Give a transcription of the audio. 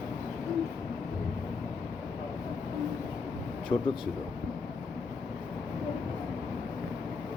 ছোট ছিল।